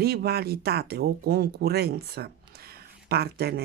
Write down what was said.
Rivalitate, o concurență. Partener.